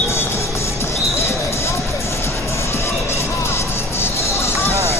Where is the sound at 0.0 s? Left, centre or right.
Left.